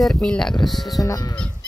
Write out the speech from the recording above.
Milagros. Es una.